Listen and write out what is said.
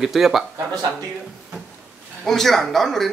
Gitu ya, Pak. Kartu sakti. Oh, misi rundown, Rin.